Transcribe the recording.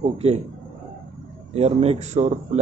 Okay, here make sure.